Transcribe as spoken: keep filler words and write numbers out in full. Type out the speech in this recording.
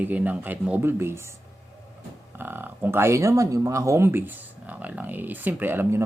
Kayo ng kahit mobile base. Uh, kung kaya nyo naman yung mga home base. Okay lang. Eh, siyempre, alam nyo.